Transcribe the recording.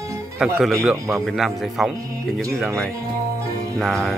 Tăng cường lực lượng vào miền Nam giải phóng thì những rằng này là.